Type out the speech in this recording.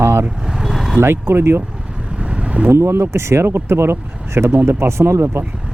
আর like করে দিও, বন্ধুবান্ধবকে শেয়ারও করতে পারো, সেটা তোমাদের পার্সোনাল ব্যাপার।